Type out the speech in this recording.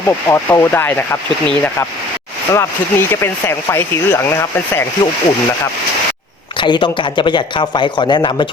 ระบบ auto ได้นะครับ ชุดนี้นะครับสำหรับชุดนี้จะเป็นแสงไฟสีเหลืองนะครับ เป็นแสงที่อบอุ่นนะครับ ใครที่ต้องการจะประหยัดค่าไฟขอแนะนำให้